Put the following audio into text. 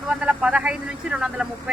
215 నుంచి 230.